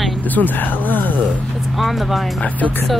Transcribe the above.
This one's hella. It's on the vine. I feel so